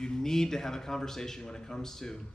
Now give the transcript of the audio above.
You need to have a conversation when it comes to